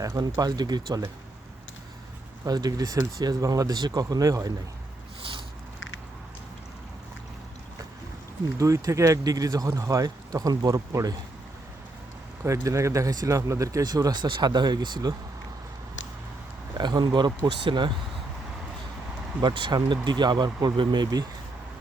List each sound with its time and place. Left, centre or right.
0.0 s speech: right
2.4 s speech: right
8.5 s speech: right
12.4 s speech: right
16.7 s speech: right
19.4 s speech: right